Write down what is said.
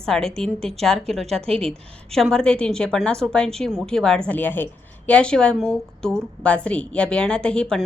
3.5 ते 4 किलोच्या थैलीत 100 ते 350 रुपयांची मोठी वाढ झाली आहे. याशिवाय मूग, तूर, बाजरी या बियाण्यातही 50.